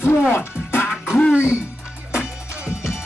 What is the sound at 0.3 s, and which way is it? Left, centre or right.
Music, left.